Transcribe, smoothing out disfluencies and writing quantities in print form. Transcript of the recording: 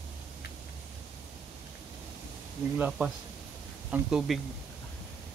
Yung lapas ang tubig.